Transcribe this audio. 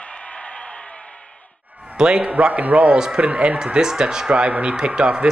Blake Rock and Rolls put an end to this Dutch drive when he picked off this